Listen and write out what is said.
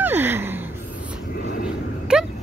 Come.